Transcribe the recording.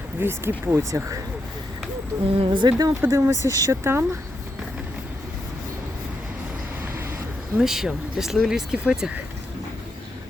Львівський потяг. Зайдемо, подивимося, що там. Ну що, пішли у львівський потяг?